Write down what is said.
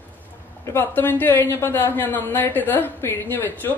ഒരു 10 മിനിറ്റ് കഴിഞ്ഞപ്പോൾ ഞാൻ നന്നായിട്ട് ഇത് പിഴിഞ്ഞ് വെച്ചു.